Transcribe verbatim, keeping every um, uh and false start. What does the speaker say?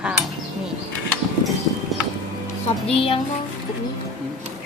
ข้าวนี่ สับดียังเนาะนี่